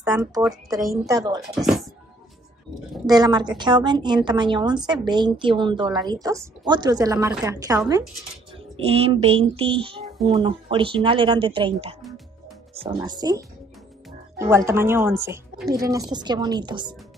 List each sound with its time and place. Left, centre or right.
0.0 s speech: centre
1.0 s a woman's voice: centre
1.5 s speech: centre
3.1 s a woman's voice: centre
14.4 s a woman's voice: centre